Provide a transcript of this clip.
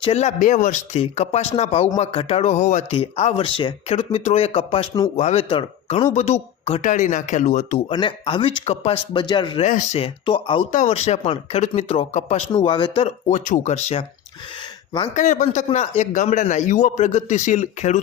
છેલ્લા 2 વર્ષથી કપાસના ભાવમાં ઘટાડો હોવાથી આ વર્ષે ખેડૂત મિત્રોએ કપાસનું વાવેતર ઘણું બધું ઘટાડી નાખેલું હતું અને આવી જ કપાસ બજાર રહેશે તો આવતા વર્ષે પણ ખેડૂત મિત્રો કપાસનું વાવેતર ઓછું કરશે. વાંકાનેર પંથકના એક ગામડાના યુવા પ્રગતિશીલ ખેડૂત.